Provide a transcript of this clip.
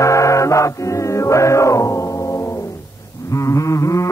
Lucky way oh.